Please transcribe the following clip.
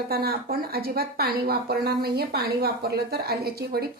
करताना आपण अजिबात पाणी वापरणार नाहीये. पाणी वापरलं तर आल्याची वडी.